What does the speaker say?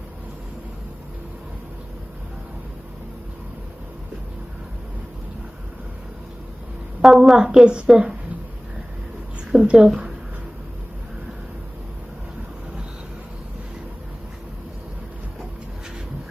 Allah geçti. Sıkıntı yok.